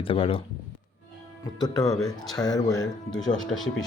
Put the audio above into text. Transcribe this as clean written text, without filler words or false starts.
নিতে পারো। উত্তরটা পাবে ছায়ার বইয়ের 288 পৃষ্ঠা।